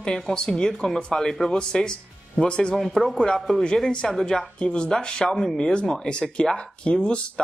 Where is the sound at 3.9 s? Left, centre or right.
Centre.